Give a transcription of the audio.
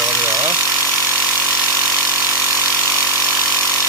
갑니다.